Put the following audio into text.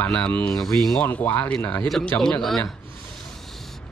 Bạn vì ngon quá nên là hết nước chấm nha các bạn nha.